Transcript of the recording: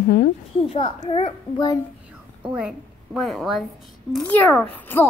He got hurt when it was your fault.